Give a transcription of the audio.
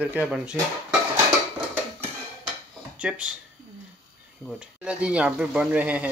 इधर क्या बन रही? चिप्स। गुड। जी यहाँ पे बन रहे हैं।